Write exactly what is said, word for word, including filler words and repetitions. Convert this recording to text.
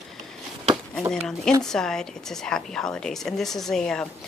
And then on the inside, it says Happy Holidays. And this is a uh,